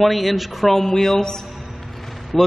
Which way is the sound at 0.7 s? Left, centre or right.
Centre.